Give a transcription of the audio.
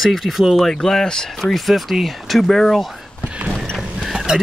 Safety Flowlite glass, 350, 2 barrel. I